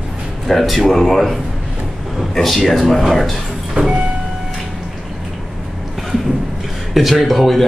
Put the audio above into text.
Got a 2-in-1, and she has my heart. It drank the whole way down.